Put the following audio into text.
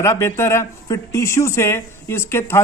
बेहतर है। फिर टिश्यू से इसके।